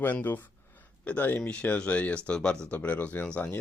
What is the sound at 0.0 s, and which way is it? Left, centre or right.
Speech, left.